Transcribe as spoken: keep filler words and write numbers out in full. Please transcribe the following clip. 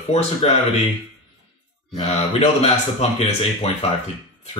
Force of gravity, uh, we know the mass of the pumpkin is eight point five three.